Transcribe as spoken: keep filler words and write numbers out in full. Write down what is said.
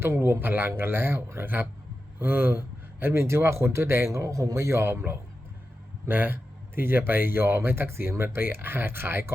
ต้องรวมพลังกันแล้วนะครับ เออแอดมินเชื่อว่าคนเสื้อแดงเขาก็คงไม่ยอมหรอก นะ ที่จะไปยอมให้ทักษิณมันไปหาขาย